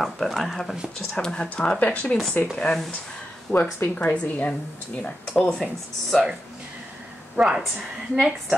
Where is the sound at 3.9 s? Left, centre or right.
Left.